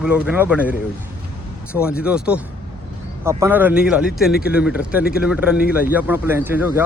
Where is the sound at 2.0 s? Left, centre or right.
Centre.